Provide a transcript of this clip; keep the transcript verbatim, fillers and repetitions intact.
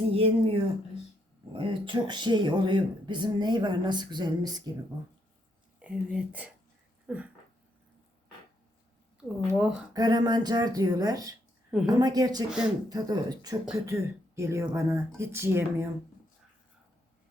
Yenmiyor. Ee, Çok şey oluyor. Bizim ney var, nasıl güzel mis gibi bu. Evet. Oh. Karamancar diyorlar. Hı hı. Ama gerçekten tadı çok kötü geliyor bana. Hiç yiyemiyorum.